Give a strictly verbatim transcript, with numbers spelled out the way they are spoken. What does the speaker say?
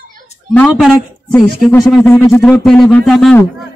Mão para vocês. Quem gosta mais da rima de Dropper, levanta a mão.